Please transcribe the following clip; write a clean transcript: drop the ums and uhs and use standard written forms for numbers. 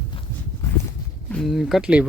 કેટલી.